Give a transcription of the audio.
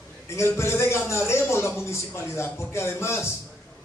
En el PLD ganaremos la municipalidad, porque además